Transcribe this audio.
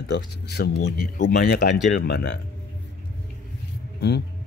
Tuh sembunyi. Rumahnya Kancil mana?